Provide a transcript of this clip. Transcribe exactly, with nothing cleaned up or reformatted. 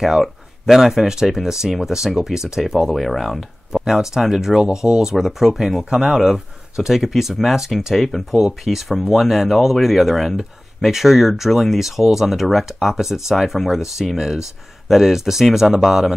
Out. Then I finished taping the seam with a single piece of tape all the way around. Now it's time to drill the holes where the propane will come out of, so take a piece of masking tape and pull a piece from one end all the way to the other end. Make sure you're drilling these holes on the direct opposite side from where the seam is. That is, the seam is on the bottom.